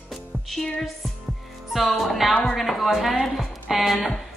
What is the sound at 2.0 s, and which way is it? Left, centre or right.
A woman's voice, centre.